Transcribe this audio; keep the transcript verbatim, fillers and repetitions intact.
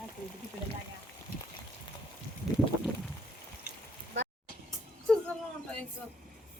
तिकडे लागा. लोटायचं.